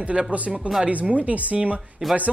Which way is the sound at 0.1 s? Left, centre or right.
Right.